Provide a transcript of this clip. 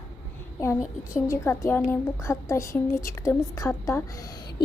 Yani ikinci kat, yani bu katta, şimdi çıktığımız katta.